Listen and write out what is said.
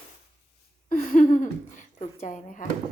ถูกใจไหมคะ?